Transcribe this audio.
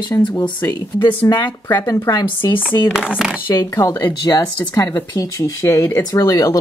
We'll see. This MAC Prep and Prime CC, this is in a shade called Adjust. It's kind of a peachy shade. It's really a little